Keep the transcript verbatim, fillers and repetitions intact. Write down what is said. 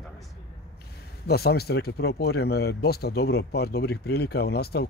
Danas. Da, sami ste rekli, prvo poluvrijeme dosta dobro, par dobrih prilika u nastavku.